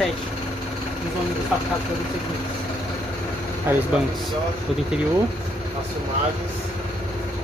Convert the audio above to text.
Nos ônibus fabricados pela Grupo Seguintes. Aí os bancos, todo o interior. As filmagens.